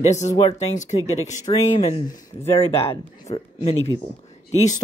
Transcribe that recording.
This is where things could get extreme and very bad for many people. These